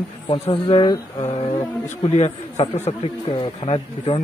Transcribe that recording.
50,000 স্কুলীয়া ছাত্ৰ ছাত্ৰীক খানা বিতৰণ।